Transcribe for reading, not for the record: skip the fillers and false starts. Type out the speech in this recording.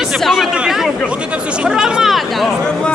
Хто ви такі? Громада.